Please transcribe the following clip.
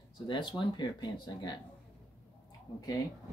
So that's one pair of pants I got. Okay.